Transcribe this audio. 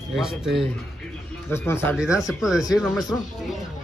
Responsabilidad, se puede decir, ¿no, maestro?